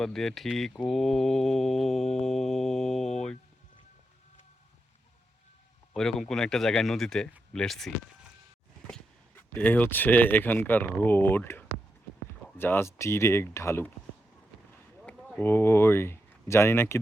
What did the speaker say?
দিয়ে ঠিক ওইরকম কোনো একটা জায়গায় নদীতে, let's see. এই হচ্ছে এখানকার road, just direct ঢালু। ওই জানি না কি।